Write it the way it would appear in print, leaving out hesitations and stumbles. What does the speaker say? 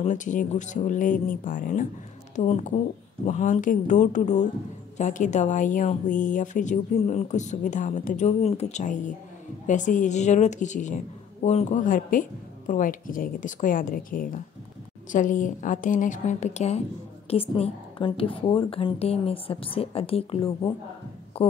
चीज़ें गुड्स वो ले नहीं पा रहे हैं ना, तो उनको वहाँ उनके door to door जाके दवाइयाँ हुई या फिर जो भी उनको सुविधा, मतलब जो भी उनको चाहिए वैसे ये जो ज़रूरत की चीज़ें वो उनको घर पे प्रोवाइड की जाएगी। तो इसको याद रखिएगा। चलिए आते हैं नेक्स्ट पॉइंट पे। क्या है, किसने 24 घंटे में सबसे अधिक लोगों को